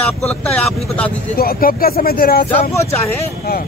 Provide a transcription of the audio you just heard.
आपको लगता है? आप ही बता दीजिए। तो कब का समय दे रहा है? जब वो चाहे।